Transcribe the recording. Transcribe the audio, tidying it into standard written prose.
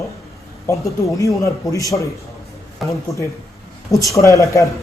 অন্তত উনি ওনার পরিসরে নাঙ্গলকোটের পুচকরা এলাকার।